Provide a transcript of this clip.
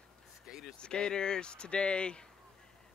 Skaters today. Skaters today.